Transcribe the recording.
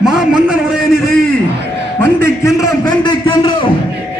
மா மன்னன் உதயநிதி கண்டிக்கின்றோம், கண்டிக்கின்றோம்.